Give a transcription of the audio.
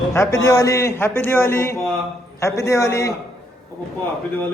Happy Diwali, happy Diwali, happy Diwali. Happy Diwali.